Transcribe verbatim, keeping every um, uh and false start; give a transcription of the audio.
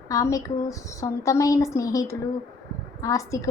ఆమెకు సొంతమైన స్నేహితులు, ఆస్తికులు.